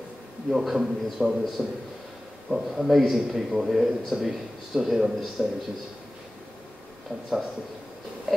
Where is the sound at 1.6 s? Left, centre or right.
Right.